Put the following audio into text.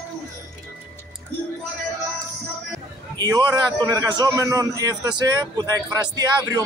Η ώρα των εργαζόμενων έφτασε, που θα εκφραστεί αύριο.